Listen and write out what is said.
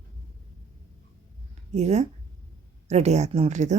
ಈಗ ರೆಡಿ ಆಯ್ತು ನೋಡ್ರಿ ಇದು.